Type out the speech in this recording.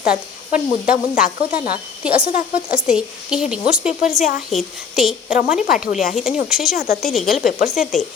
पण मुद्दामून दाखवताना ती असं दाखवत असते की हे डिवोर्स पेपर जे आहेत ते रमाने पाठवले आहेत आणि अक्षयच्या हातात ते लिगल पेपर्स देते.